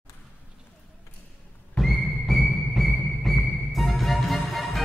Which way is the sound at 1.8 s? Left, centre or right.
Centre.